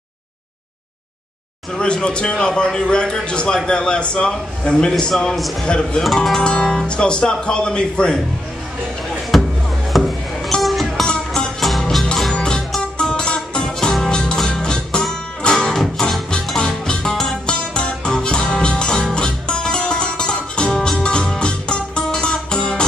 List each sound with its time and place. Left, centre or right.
1.8 s a man's voice: left
5.3 s a man's voice: centre
5.7 s a man's voice: left
9.3 s music: centre
9.9 s a sound: centre
10.6 s music: centre
12.4 s music: centre